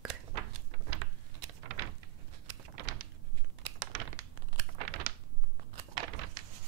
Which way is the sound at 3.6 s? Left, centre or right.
Right.